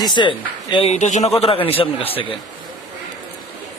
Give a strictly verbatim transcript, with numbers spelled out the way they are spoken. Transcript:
দিচ্ছেন, এটার জন্য কত টাকা নিছে আপনার কাছ থেকে?